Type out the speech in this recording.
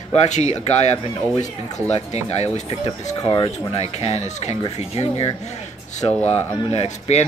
Well, actually, a guy I've always been collecting. I always picked up his cards when I can, is Ken Griffey Jr. So I'm going to expand